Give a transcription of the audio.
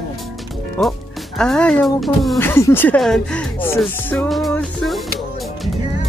Oh, ayaw ko dyan sa susunod.